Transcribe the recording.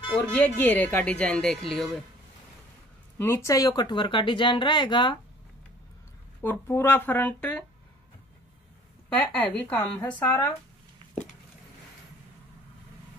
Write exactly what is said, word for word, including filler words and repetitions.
और ये घेरे का डिजाइन देख लियो वे, नीचे यो कटवर का डिजाइन रहेगा और पूरा फ्रंट पे हैवी काम है सारा।